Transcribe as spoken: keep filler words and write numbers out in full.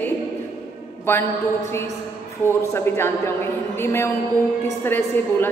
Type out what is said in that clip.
One two three four सभी जानते होंगे। हिंदी में उनको किस तरह से बोला।